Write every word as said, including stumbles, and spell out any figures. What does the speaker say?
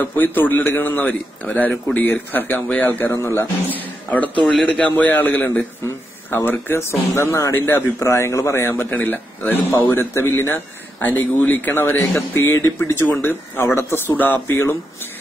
പോയി തൊഴിലെടുക്കണമെന്നവര്, അവരാരും കുടിയേറി പാർക്കാൻ പോയ ആൾക്കാരൊന്നുമല്ല, അവിടെ തൊഴിലെടുക്കാൻ പോയ ആളുകളുണ്ട്. ഉം. അവർക്ക് സ്വന്തം നാടിന്റെ അഭിപ്രായങ്ങൾ പറയാൻ പറ്റണില്ല. അതായത് പൗരത്വ ബില്ലിനെ അനുകൂലിക്കണവരെയൊക്കെ തേടി പിടിച്ചുകൊണ്ട് അവിടത്തെ സുഡാപ്പികളും